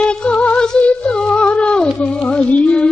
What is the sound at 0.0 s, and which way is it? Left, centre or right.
Music, centre.